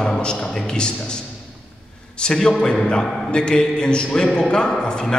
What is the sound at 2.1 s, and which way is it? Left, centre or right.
A man's voice, centre.